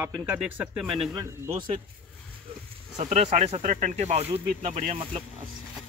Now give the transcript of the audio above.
आप इनका देख सकते हैं मैनेजमेंट 2 से 17 17.5 टन के बावजूद भी इतना बढ़िया मतलब।